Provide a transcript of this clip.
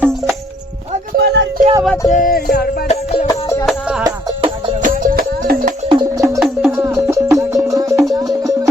अग मला देवाचे याडबा लागलं वाजायला, लागलं वाजायला.